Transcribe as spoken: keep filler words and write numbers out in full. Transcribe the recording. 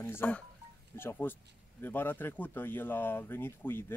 Deci a fost de vara trecută, el a venit cu idei.